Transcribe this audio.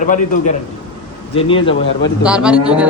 বাড়িতেও গ্যারান্টি, যে নিয়ে যাবো হের বাড়িতেও। তার বাড়িতেও।